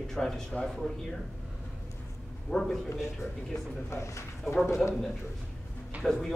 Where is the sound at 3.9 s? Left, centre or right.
Left.